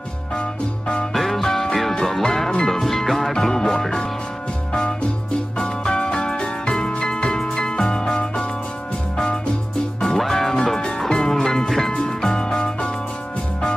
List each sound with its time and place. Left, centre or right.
1.1 s music: centre
5.6 s music: centre
10.0 s music: centre
10.5 s music: centre